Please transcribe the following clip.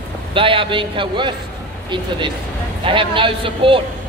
They are being coerced into this. They have no support.